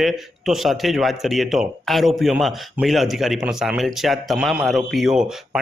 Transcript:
તો સાથે જ વાત કરીએ તો આરોપીઓમાં મહિલા અધિકારી પણ સામેલ છે. આ તમામ આરોપીઓ.